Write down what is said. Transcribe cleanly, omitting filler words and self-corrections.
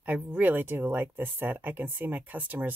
I really do like this set. I can see my customers